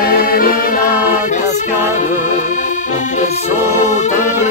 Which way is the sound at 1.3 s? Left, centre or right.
Left.